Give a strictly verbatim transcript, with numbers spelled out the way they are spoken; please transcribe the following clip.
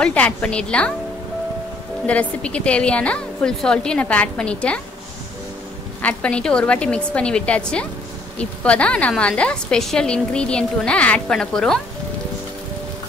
Salt add பண்ணிடலாம். இந்த ரெசிபிக்கு தேவையான ஃபுல் சால்ட்டையும் நான் இப்போ ஆட் பண்ணிட்டேன். ஆட் பண்ணிவிட்டு ஒரு வாட்டி மிக்ஸ் பண்ணி விட்டாச்சு. இப்போ தான் நம்ம அந்த ஸ்பெஷல் இன்க்ரீடியன்ட் ஒன்று ஆட் பண்ண போகிறோம்.